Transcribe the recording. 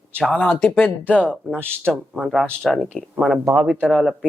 చాలా అతిపెద్ద నష్టం మన రాష్ట్రానికి, మన భావితరాల.